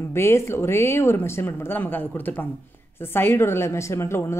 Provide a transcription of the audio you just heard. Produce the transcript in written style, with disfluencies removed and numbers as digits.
பேஸில் ஒரே ஒரு மெஷர்மெண்ட் மட்டும் தான் நமக்கு அது கொடுத்துருப்பாங்க. சைடோட மெஷர்மெண்ட்டில் ஒன்று.